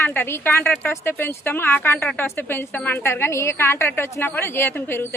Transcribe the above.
అంటారు, ఈ కాంట్రాక్ట్ వస్తే పెంచుతాము, ఆ కాంట్రాక్ట్ వస్తే పెంచుతాము అంటారు. కానీ ఏ కాంట్రాక్ట్ వచ్చినా కూడా జీతం పెరుగుతుంది.